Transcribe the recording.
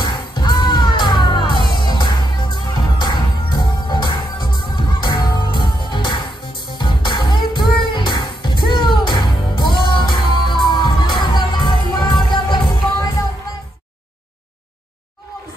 Ah! In 3, 2, 1. That was the last round of the final.